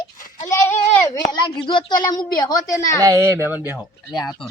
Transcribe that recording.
અલે એ વેલા કીધું હોત તો અલે હું બેહો તે ના. અલ્યા એ મહેમાન બેહો. અલ્યા આ તો.